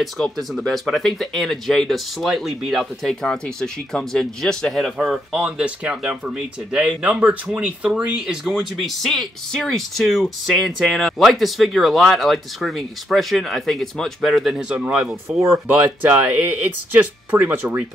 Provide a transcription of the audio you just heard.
Sculpt isn't the best, but I think the Anna Jay does slightly beat out the Tay Conti, so she comes in just ahead of her on this countdown for me today. Number 23 is going to be Series 2 Santana. Like this figure a lot. I like the screaming expression. I think it's much better than his Unrivaled 4, but it's just pretty much a repaint.